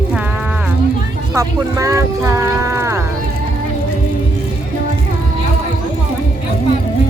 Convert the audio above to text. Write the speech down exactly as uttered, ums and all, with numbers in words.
ค่ะ ขอบคุณมากค่ะ